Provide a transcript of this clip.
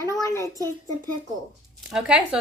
I don't want to taste the pickle. Okay, so.